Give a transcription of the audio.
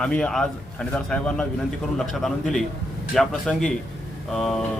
आम्ही आज ठाणेदार साहेबांना विनंती करून लक्षात आणून दिली. या प्रसंगी.